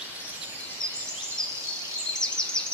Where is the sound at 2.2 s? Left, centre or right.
Centre.